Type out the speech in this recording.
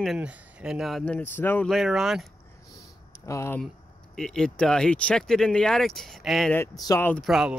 And then it snowed later on. He checked it in the attic and it solved the problem.